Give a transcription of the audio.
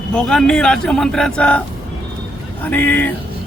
दोघांनी राज्यमंत्र्यांचा आणि